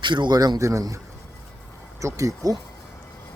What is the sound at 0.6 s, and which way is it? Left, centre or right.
Speech, right.